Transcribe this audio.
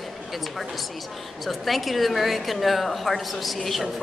Against Heart Disease. So thank you to the American Heart Association.